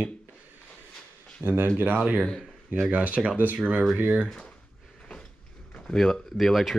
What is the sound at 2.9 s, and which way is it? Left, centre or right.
Speech, right.